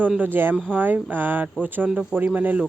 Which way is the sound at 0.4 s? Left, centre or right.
Right.